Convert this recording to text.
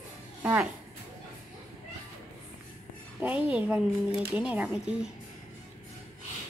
Rồi. Cái gì phần chữ này đọc là chữ gì?